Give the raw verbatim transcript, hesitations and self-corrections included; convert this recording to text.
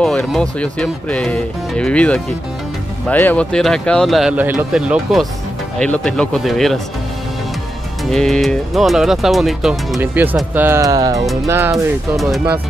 Hermoso, yo siempre he vivido aquí. Vaya, vos te hubieras sacado la, los elotes locos. Hay elotes locos de veras. Eh, no, la verdad está bonito. La limpieza está ordenada y todo lo demás.